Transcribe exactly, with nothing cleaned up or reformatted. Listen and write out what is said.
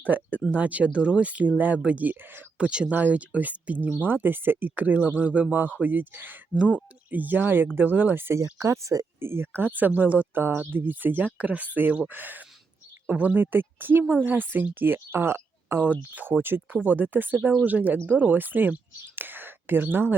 Та наче дорослі лебеді починають ось підніматися і крилами вимахують. Ну, я як дивилася, яка це, яка це милота, дивіться, як красиво. Вони такі малесенькі, а, а от хочуть поводити себе вже як дорослі. Пірнали.